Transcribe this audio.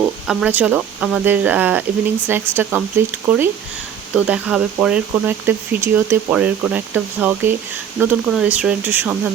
আমরা চলো আমাদের ইভিনিং স্ন্যাক্সটা কমপ্লিট করি। তো দেখা হবে পরের কোনো একটা ভিডিওতে, পরের কোনো একটা ভ্লগে, নতুন কোনো রেস্টুরেন্টের সন্ধান।